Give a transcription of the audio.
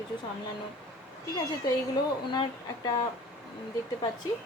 কিছু সামলানো, ঠিক আছে। তো এইগুলো ওনার একটা দেখতে পাচ্ছি।